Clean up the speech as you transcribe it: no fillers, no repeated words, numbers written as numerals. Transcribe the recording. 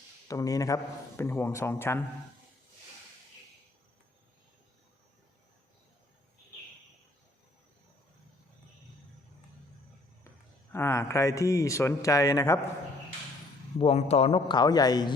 ตรงนี้นะครับเป็นห่วงสองชั้น ใครที่สนใจนะครับ บ่วงต่อนกเขาใหญ่